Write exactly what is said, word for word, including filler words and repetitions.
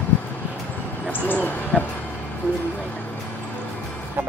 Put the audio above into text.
กับลูกกับปืนด้วยค่ะ